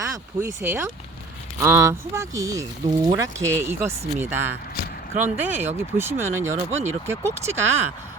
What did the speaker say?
보이세요? 호박이 노랗게 익었습니다. 그런데 여기 보시면은 여러분 이렇게 꼭지가